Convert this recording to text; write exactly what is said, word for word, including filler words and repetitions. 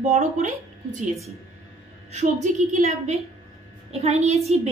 বড় করে কুচিয়েছি। সবজি কি কি লাগবে? এখানে নিয়েছি।